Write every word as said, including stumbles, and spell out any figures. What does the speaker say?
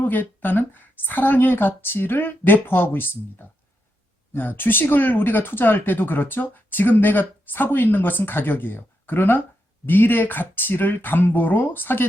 키우겠다는 사랑의 가치를 내포하고 있습니다. 주식을 우리가 투자할 때도 그렇죠. 지금 내가 사고 있는 것은 가격이에요. 그러나 미래 가치를 담보로 사게.